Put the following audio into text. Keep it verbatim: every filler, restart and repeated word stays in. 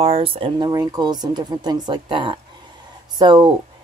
And the wrinkles and different things like that. So.